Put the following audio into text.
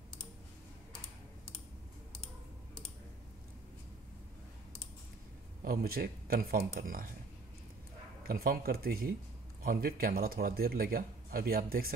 और मुझे कंफर्म करना है। कंफर्म करते ही ऑनविव कैमरा थोड़ा देर लगा। अभी आप देख सकते।